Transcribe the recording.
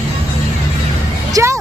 Jump!